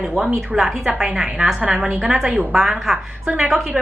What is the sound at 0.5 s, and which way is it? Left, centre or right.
A woman's voice, centre.